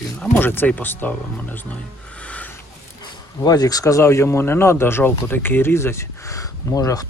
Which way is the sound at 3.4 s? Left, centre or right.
Left.